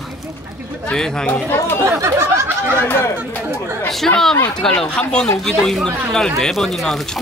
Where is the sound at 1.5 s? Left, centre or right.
Left.